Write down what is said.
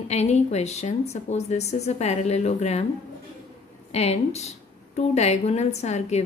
Any question, suppose this is a parallelogram and two diagonals are given.